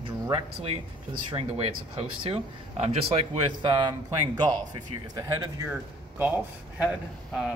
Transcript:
Directly to the string the way it's supposed to. Just like with playing golf, if the head of your golf head